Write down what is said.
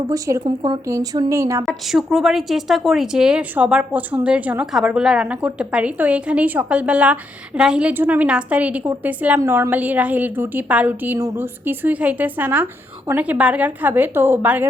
সেরকম কোনো টেনশন নেই না, বাট শুক্রবারে চেষ্টা করি যে সবার পছন্দের জন্য খাবারগুলো রান্না করতে পারি। তো এখানেই সকালবেলা রাহিলের জন্য আমি নাস্তা রেডি করতেছিলাম। নর্মালি রাহিল রুটি, পাউরুটি, নুডলস কিছুই খাইতেছে না, ওনাকে বার্গার খাবে। তো বার্গার।